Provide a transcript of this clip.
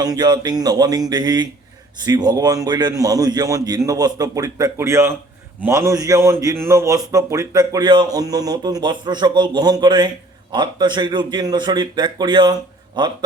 জাতিং নবানিং দেহি। শ্রী ভগবান বলিলেন, মানুষ যেমন জীর্ণ বস্ত্র পরিত্যাগ করিয়া, মানুষ যেমন জীর্ণ বস্ত্র পরিত্যাগ করিয়া অন্য নতুন বস্ত্র সকল গ্রহণ করে, আত্মা সেইরূপ জীর্ণ শরীর ত্যাগ করিয়া আত্মা।